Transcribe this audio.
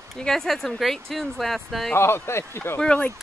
You guys had some great tunes last night. Oh, thank you. We were like,